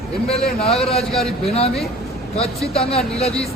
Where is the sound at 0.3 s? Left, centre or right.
Left.